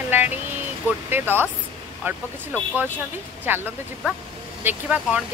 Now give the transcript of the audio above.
ହେଲାଣି 1:10, ଅଳ୍ପ କିଛି ଲୋକ ଅଛନ୍ତି। ଚାଲନ୍ତୁ ଯିବା, ଦେଖିବା କ'ଣ।